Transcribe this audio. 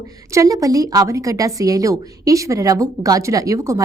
Challapalli, Avanigadda సీఐలు Eswararao, Gajula Yuvakumar.